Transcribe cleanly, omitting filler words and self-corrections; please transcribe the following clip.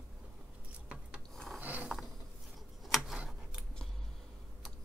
(no speech)